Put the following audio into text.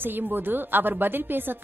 செய்யும்போது அவர் பதில் பேச.